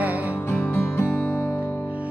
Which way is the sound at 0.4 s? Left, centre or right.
Left.